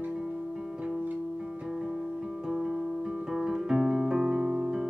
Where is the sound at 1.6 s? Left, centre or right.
Centre.